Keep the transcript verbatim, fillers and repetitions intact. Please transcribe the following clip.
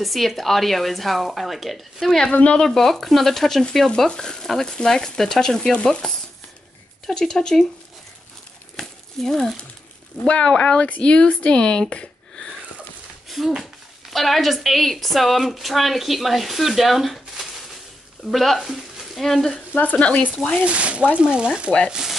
To see if the audio is how I like it. Then we have another book, another touch and feel book. Alex likes the touch and feel books. Touchy, touchy. Yeah. Wow, Alex, you stink. But I just ate, so I'm trying to keep my food down. Blah. And last but not least, why is why is my lap wet?